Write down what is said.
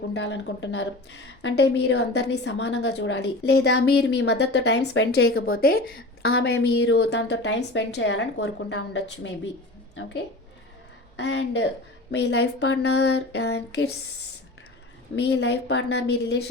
ఉండాలనుకుంటున్నారు. అంటే మీరు అందరినీ సమానంగా చూడాలి. లేదా మీరు మీ మదర్తో టైం స్పెండ్ చేయకపోతే ఆమె మీరు తనతో టైం స్పెండ్ చేయాలని కోరుకుంటూ ఉండొచ్చు maybe. Okay, and me life partner and kids, me life partner me relation.